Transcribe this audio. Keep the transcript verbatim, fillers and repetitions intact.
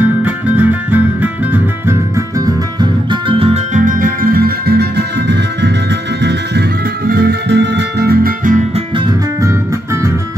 (no speech)